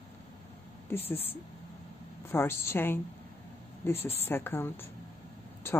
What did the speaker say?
This is first chain, this is second, third.